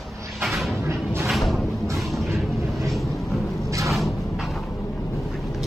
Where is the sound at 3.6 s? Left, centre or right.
Right.